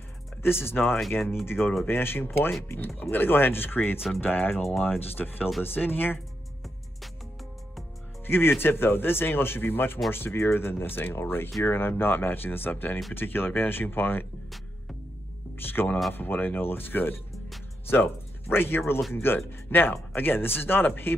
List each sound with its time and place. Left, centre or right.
0.4 s speech: left
8.3 s speech: left
15.5 s music: left
16.1 s speech: left
18.5 s speech: left